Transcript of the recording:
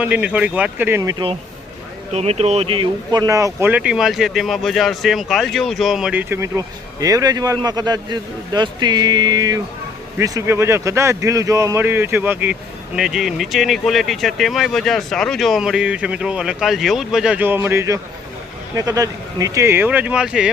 મંદીની થોડીક વાત કરીએ ને મિત્રો, તો મિત્રો, જે ઉપરના ક્વોલિટી માલ છે તેમાં બજાર સેમ કાલ જેવું જોવા મળ્યું છે મિત્રો. એવરેજ માલમાં કદાચ 10થી 20 રૂપિયા બજાર કદાચ ઢીલું જોવા મળી રહ્યું છે બાકી. અને જે નીચેની ક્વોલિટી છે તેમાંય બજાર સારું જોવા મળી રહ્યું છે મિત્રો. એટલે કાલ જેવું જ બજાર જોવા મળી રહ્યું છે ને કદાચ નીચે એવરેજ માલ છે.